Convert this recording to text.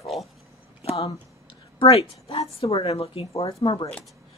Bright. That's the word I'm looking for. It's more bright.